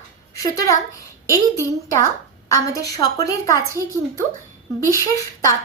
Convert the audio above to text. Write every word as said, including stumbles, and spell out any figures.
সুতরাং এই দিনটা আমাদের সকলের কাছেই কিন্তু বিশেষ।